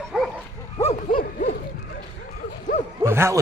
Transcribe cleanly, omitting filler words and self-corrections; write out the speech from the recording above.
Well, that